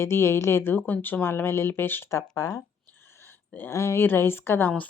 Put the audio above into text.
ఏది వేయలేదు, కొంచెం అల్లం వెల్లుల్లి పేస్ట్ తప్ప. ఈ రైస్ కదా.